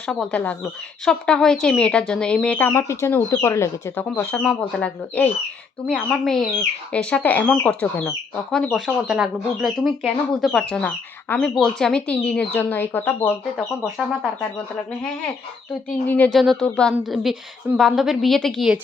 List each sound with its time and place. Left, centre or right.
0.1 s speech: centre
0.3 s speech: centre
1.0 s speech: centre
2.7 s speech: left
4.3 s speech: centre
5.9 s speech: centre
6.9 s speech: centre
8.7 s speech: centre
10.7 s speech: centre
12.5 s speech: left
13.8 s speech: centre
16.0 s speech: left
16.3 s speech: centre
17.0 s speech: centre